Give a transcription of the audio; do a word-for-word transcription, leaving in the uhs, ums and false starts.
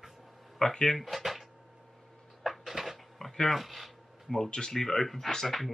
Back in, back out. We'll just leave it open for a second.